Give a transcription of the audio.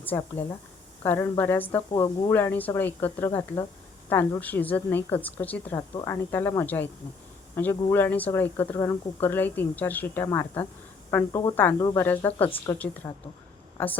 आपल्याला, कारण बऱ्याचदा गूळ आणि सगळं एकत्र घातलं तांदूळ शिजत नाही, कचकचीत राहतो आणि त्याला मजा येत नाही. म्हणजे गूळ आणि सगळं एकत्र घालून कुकरलाही 3-4 शिट्या मारतात, पण तो तांदूळ बऱ्याचदा कचकचीत राहतो. असं.